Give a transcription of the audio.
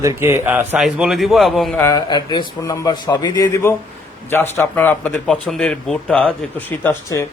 আপনাদেরকে সাইজ বলে দিব এবং address, phone number সবই দিয়ে দিব। জাস্ট আপনারা আপনাদের পছন্দের বুটটা, যেহেতু শীত আসছে।